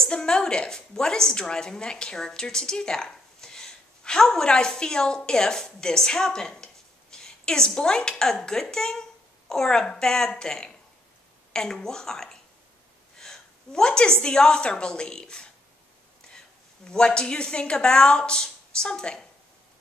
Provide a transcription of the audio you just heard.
The motive? What is driving that character to do that? How would I feel if this happened? Is blank a good thing or a bad thing? And why? What does the author believe? What do you think about something?